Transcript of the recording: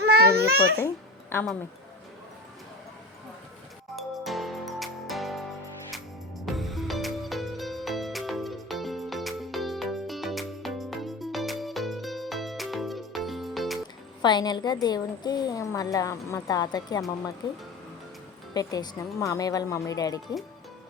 విరిగిపోతాయి. ఆ మమ్మీ. ఫైనల్గా దేవునికి మళ్ళా మా తాతకి అమ్మమ్మకి పెట్టేసినాం, మామయ్య వాళ్ళ మమ్మీ డాడీకి.